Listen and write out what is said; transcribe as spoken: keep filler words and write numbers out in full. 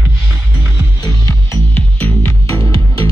(no speech)